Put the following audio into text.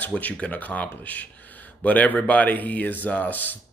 What you can accomplish. But everybody, he is.